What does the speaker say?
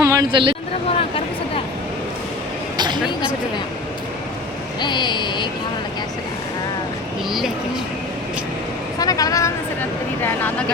ஆமான்னு சொல்லு. வந்துட போறான். கருப்பு சட்டை. கருப்பு சட்டை. ஏய், கேமரால கேஷ். இல்லை. சனா கலராக தான் சார் தெரியுதா? நான் தான்.